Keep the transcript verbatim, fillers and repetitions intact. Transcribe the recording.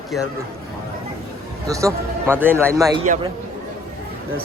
ક્યારે દોસ્તો, માતાજીની લાઈનમાં આવી ગયા આપણે.